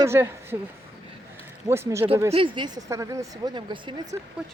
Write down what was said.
Вже 8 вже би Чтоб ты здесь остановилась сегодня в гостинице, хочешь?